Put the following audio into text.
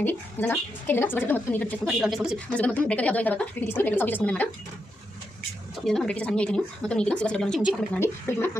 నిజంగా ఈ విధంగా షుగర్ సిరప్ మొత్తం నీట్గా చేసుకుంటూ అటు చేసుకుంటూ మన షుగర్ మొత్తం బ్రెడ్ అబ్జర్వ్ అయిన తర్వాత వీటిని తీసుకొని ప్లేట్లో సర్వ్ చేసుకుంటాం అనమాట. సో ఈ విధంగా మనం బ్రెడ్ పీసెస్ అన్ని అయితే నేను మొత్తం నీట్గా షుగర్ సిరప్ నుంచి ఉంచి పక్కన పెట్టుకున్నాను. ఇప్పుడు.